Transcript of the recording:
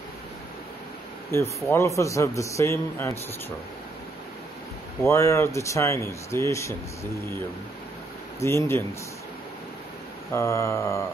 If all of us have the same ancestor, why are the Chinese, the Asians, the Indians